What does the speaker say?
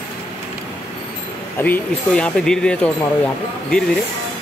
अभी इसको यहाँ पे धीरे धीरे चोट मारो, यहाँ पे धीरे धीरे।